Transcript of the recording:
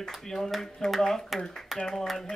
The owner killed off for Gamelon.